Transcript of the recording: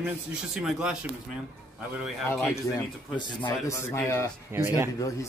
You should see my glass shipments, man. I literally have cages they need to put inside of other cages. He's gonna be built. He's